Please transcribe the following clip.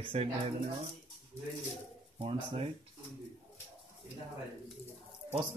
Side দেখাবেন এবার, front side.